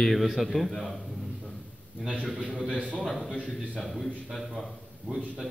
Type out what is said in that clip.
Высоту? Да, потому что иначе вот это 40, а то 60. Будем считать по.